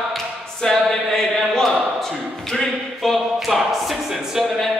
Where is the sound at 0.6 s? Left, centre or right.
Centre.